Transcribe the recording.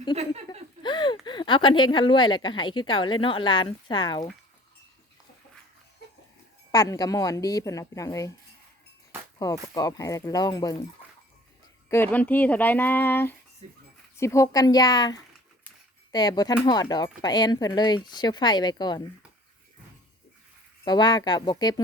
เอาคันเฮงคันรวยแหละก็ให้คือเก่าเลยเนาะหลานสาว ปั่นกับหมอนดีเพิ่นนะพี่น้องเอ้ย พอประกอบให้แล้วก็ลองเบิ่ง เกิดวันที่เท่าไดนะ16 กันยา แต่บ่ทันฮอดดอกป้าแอนเพิ่นเลยเชื่อไฟไว้ก่อน ปะว่ากับบ่เก็บ